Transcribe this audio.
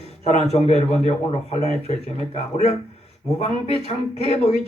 사랑하는 성도 여러분들, 오늘 환란의 표현입니까? 우리는 무방비 상태에 놓이지.